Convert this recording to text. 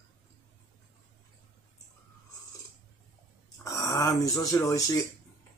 ああ、味噌汁美味しい。